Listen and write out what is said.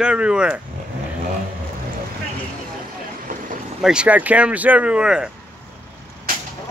Everywhere. Mike's got cameras everywhere.